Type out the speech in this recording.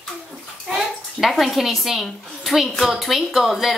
Declan, can you sing? Twinkle, twinkle, little.